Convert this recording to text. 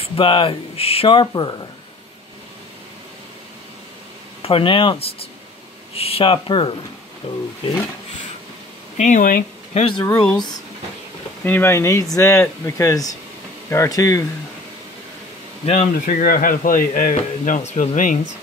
By Sharper. Pronounced Sharper. Okay. Anyway, here's the rules. If anybody needs that, because you are too dumb to figure out how to play Don't Spill the Beans.